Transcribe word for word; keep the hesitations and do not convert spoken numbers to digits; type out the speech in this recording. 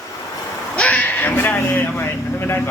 ยังไม่ได้เลยเอาใหม่ให้มันได้ก่อน